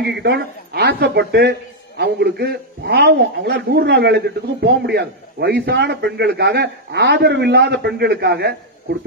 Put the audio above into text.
வாங்கிக்கிட்டோம்னு ஆசைப்பட்டு அவங்களுக்கு பாவம், அவங்களால 100 நாள் வேலை திட்டத்துக்கும் போக முடியாது. வயசான பெண்களுக்காக, ஆதரவு இல்லாத பெண்களுக்காக கொடுத்து.